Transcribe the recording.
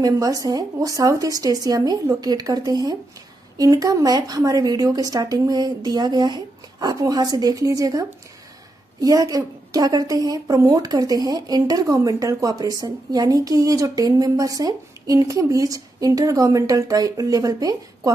Members हैं वो south east Asia में लोकेट करते हैं। इनका मैप हमारे वीडियो के स्टार्टिंग में दिया गया है, आप वहां से देख लीजिएगा। यह क्या करते हैं, प्रमोट करते हैं inter governmental cooperation, यानी कि ये जो 10 मेंबर्स हैं इनके बीच inter governmental level पे।